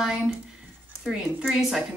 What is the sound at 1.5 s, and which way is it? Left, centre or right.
Speech, centre.